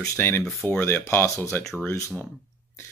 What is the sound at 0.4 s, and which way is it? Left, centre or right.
Speech, centre.